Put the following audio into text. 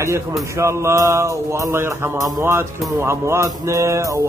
عليكم ان شاء الله، والله يرحم امواتكم وامواتنا.